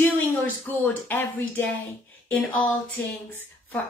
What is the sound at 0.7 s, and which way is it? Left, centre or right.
Speech, left.